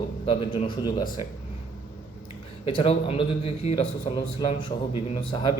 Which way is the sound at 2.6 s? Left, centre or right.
Left.